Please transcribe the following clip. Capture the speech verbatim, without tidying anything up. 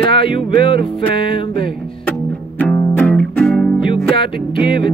How you build a fan base. You got to give it.